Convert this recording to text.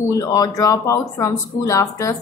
Or drop out from school after.